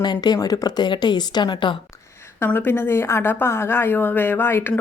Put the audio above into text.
ഒരു പ്രത്യേക ടേസ്റ്റാണ് കേട്ടോ. നമ്മൾ പിന്നെ അട പാകമായോ വേവായിട്ടുണ്ടോ.